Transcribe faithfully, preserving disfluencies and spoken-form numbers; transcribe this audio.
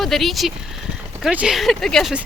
Річі. Коротше, таке щось.